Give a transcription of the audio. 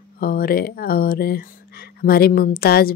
और हमारे मुमताज़।